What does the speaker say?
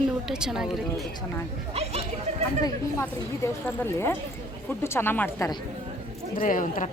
ಊಟ ಚೆನ್ನಾಗಿರುತ್ತೆ. ಹೌದು, ಚೆನ್ನಾಗಿ. ಅಂದರೆ ಇಲ್ಲಿ ಮಾತ್ರ ಈ ದೇವಸ್ಥಾನದಲ್ಲಿ ಫುಡ್ಡು ಚೆನ್ನಾಗಿ ಮಾಡ್ತಾರೆ. ಅಂದರೆ ಒಂಥರ.